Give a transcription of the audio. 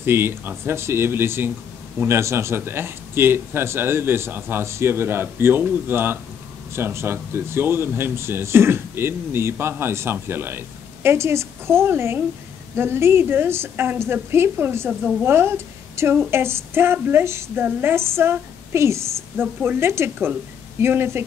Því að þessi yfirlýsing, hún er sem sagt ekki þess eðlis að það sé verið að bjóða sem sagt þjóðum heimsins inn í Bahæ samfélagið. It is calling the leaders and the peoples of the world to establish the lesser peace, the political unification.